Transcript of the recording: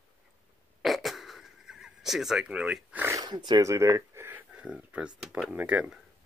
She's like, really? Seriously, Derek? Press the button again.